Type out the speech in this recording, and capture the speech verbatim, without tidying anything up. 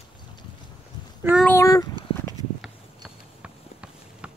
롤.